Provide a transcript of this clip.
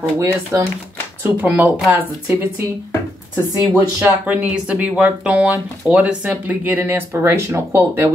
Wisdom to promote positivity, to see what chakra needs to be worked on, or to simply get an inspirational quote that